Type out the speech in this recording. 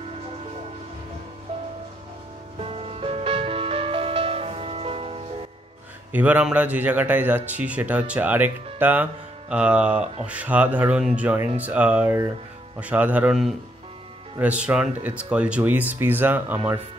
এবার আমরা যে জায়গাটায় যাচ্ছি সেটা হচ্ছে আরেকটা অসাধারণ জয়েন্টস আর অসাধারণ restaurant. It's called Joey's Pizza. আমার